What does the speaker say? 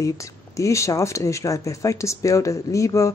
Liebt. Die schafft nicht nur ein perfektes Bild der Liebe.